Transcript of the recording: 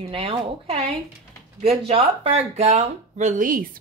You now, okay. Good job, Virgo. Release.